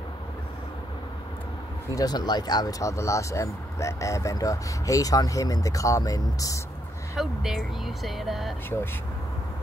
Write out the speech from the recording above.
He doesn't like Avatar The Last Airbender. Hate on him in the comments. How dare you say that? Shush.